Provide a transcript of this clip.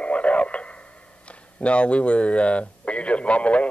Went out. No, we were... Were you just mumbling?